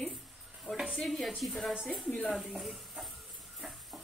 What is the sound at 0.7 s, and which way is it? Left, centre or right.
Speech, centre.